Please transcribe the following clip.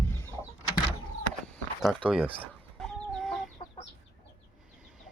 Tak to jest.